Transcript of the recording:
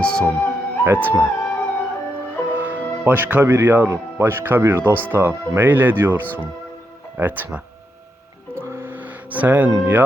Etme. Başka bir yar, başka bir dosta meylediyorsun. Etme. Sen ya.